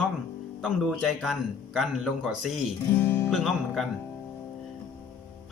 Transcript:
ห้องต้องดูใจกันกันลงคอร์ด C ครึ่งห้องเหมือนกัน